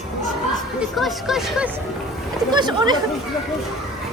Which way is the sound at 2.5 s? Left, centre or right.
Centre.